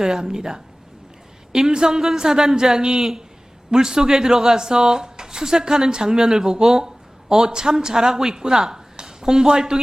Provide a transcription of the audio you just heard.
합니다. 임성근 사단장이 물속에 들어가서 수색하는 장면을 보고 참 잘하고 있구나. 공보활동이.